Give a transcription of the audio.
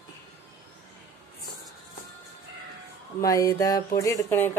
മൈദ പൊടി എടുക്കണേക്കാൾ.